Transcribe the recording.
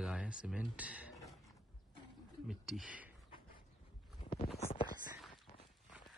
लगाया सीमेंट, मिट्टी। इस तरह से।